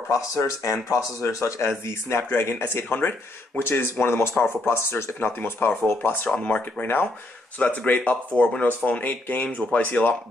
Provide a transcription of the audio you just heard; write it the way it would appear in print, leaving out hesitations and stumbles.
Processors and processors such as the Snapdragon S800, which is one of the most powerful processors, if not the most powerful processor on the market right now. So that's a great up for Windows Phone 8 games. We'll probably see a lot